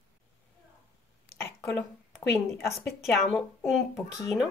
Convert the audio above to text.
Eccolo, quindi aspettiamo un pochino.